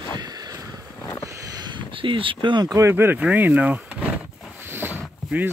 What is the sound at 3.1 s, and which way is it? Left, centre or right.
Vehicle, centre.